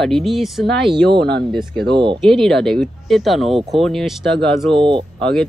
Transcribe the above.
リリースないようなんですけど、ゲリラで売ってたのを購入した画像を上げ